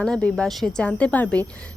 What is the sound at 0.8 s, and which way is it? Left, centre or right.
Speech, centre.